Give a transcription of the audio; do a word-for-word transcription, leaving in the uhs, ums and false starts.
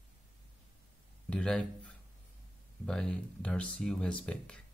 Derived by Darcy Weisbach.